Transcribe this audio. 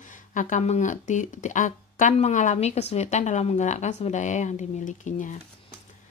akan mengalami kesulitan dalam menggerakkan sumber daya yang dimilikinya.